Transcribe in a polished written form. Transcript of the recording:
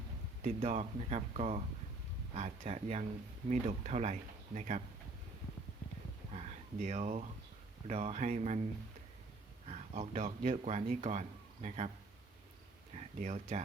ติดดอกนะครับก็ อาจจะยังไม่ดกเท่าไหร่นะครับ เดี๋ยว รอให้มัน ออกดอกเยอะกว่านี้ก่อนนะครับ เดี๋ยวจะ